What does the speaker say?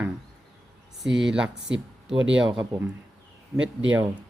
4 หลัก 10 ตัวเดียวครับผม เม็ดเดียว